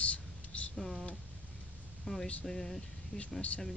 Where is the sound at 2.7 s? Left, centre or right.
Left.